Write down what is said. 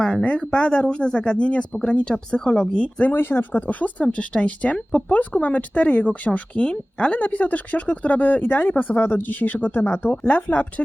Bada różne zagadnienia z pogranicza psychologii, zajmuje się na przykład oszustwem czy szczęściem. Po polsku mamy 4 jego książki, ale napisał też książkę, która by idealnie pasowała do dzisiejszego tematu, Love Lab, czyli